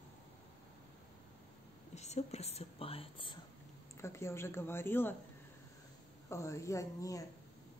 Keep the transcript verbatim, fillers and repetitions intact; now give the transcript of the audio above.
И все просыпается. Как я уже говорила, я не